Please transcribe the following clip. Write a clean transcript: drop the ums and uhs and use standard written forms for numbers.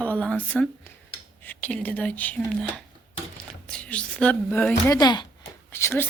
Havalansın. Şu kilidi de açayım da. Dışarısı da böyle de. Açılırsa.